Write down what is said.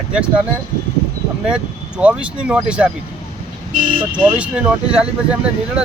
અધ્યક્ષસ્થાને અમને 24ની નોટિસ આપી હતી. તો 24ની નોટિસ આપી પછી અમને નિર્ણય.